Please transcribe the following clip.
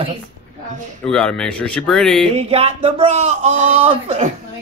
We got to make sure she's pretty. He got the bra off.